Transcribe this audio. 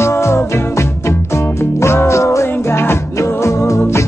Whoa, ain't got love.